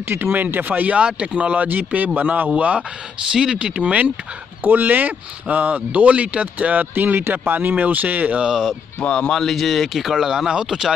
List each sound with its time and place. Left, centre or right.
0.1 s speech: right
0.9 s speech: right
2.5 s speech: right
3.3 s speech: centre
4.6 s speech: right
7.5 s speech: right
8.4 s speech: centre
9.0 s speech: left
9.3 s speech: centre
9.6 s speech: centre